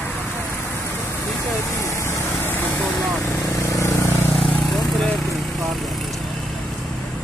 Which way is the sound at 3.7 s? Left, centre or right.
Left.